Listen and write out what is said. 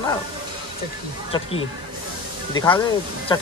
ना चटकी दिखा दे।